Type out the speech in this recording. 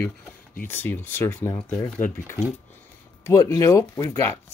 You could see him surfing out there. That'd be cool. But nope, we've got